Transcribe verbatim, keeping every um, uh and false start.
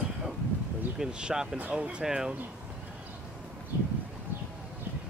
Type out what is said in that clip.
So you can shop in Old Town.